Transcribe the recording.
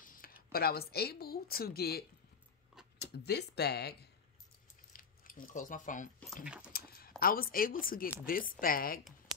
But I was able to get this bag. Let me close my phone. I was able to get this bag.